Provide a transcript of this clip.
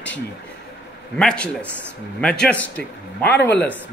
Matchless, majestic, marvelous.